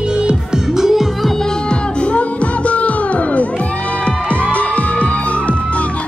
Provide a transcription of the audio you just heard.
Ada Grup Kabut.